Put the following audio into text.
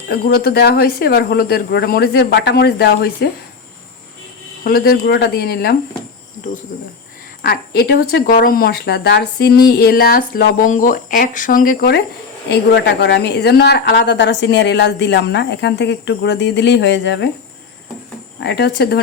গুঁড়ো তো দেওয়া হয়েছে, এবার হলুদের গুঁড়োটা, মরিচের বাটা মরিচ দেওয়া হয়েছে, হলুদের গুঁড়োটা দিয়ে নিলাম। আর এটা হচ্ছে গরম মশলা, দারচিনি, এলাচ, লবঙ্গ একসঙ্গে করে এই গুঁড়োটা করা। আমি এই জন্য আর আলাদা দারচিনি আর এলাচ দিলাম না, এখান থেকে একটু গুঁড়ো দিয়ে দিলেই হয়ে যাবে। আর এটা হচ্ছে।